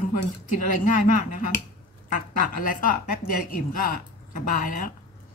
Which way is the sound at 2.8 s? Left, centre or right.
Left.